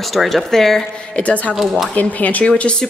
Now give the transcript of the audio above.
Storage up there. It does have a walk-in pantry, which is super